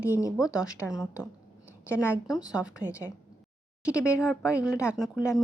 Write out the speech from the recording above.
দিয়ে নিব 10টার মতো, যেন একদম সফট হয়ে যায়। সিটি বের হওয়ার পর এগুলো ঢাকনা খুলে আমি।